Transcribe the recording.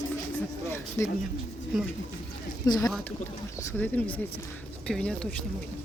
До дня можна. Багато куди можна сходити, мені здається, півдня точно можна.